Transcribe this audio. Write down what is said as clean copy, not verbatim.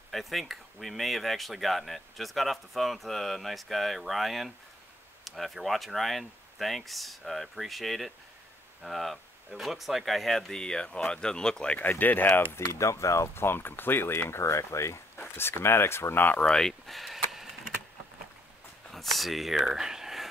I think we may have actually gotten it. Just got off the phone with a nice guy, Ryan. If you're watching, Ryan, thanks. I appreciate it. It looks like I had the, well, it doesn't look like, I did have the dump valve plumbed completely incorrectly. The schematics were not right. Let's see here.